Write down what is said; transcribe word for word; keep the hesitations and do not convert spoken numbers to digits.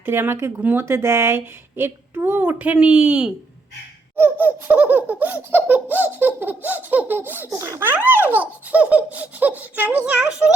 রাত্রে আমাকে ঘুমোতে দেয়, একটুও ওঠেনি। দাদা বলবে, আমি সব শুনে।